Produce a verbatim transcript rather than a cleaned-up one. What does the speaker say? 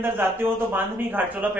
अंदर जाते हो तो बांधनी घाटचोला।